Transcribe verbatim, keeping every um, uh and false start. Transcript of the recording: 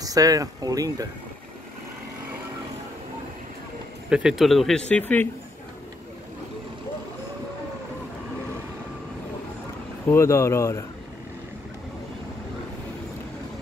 Sé, Olinda. Prefeitura do Recife. Rua da Aurora.